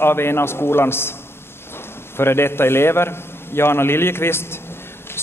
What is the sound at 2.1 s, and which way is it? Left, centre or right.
A man's voice, left.